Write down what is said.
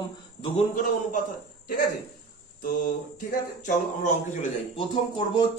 দুগুণ করে অনুপাত হয়, ঠিক আছে? তো ঠিক আছে, চলো আমরা অঙ্কে চলে যাই। প্রথম করব।